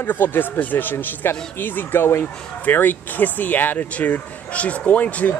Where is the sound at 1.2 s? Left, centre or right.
Left.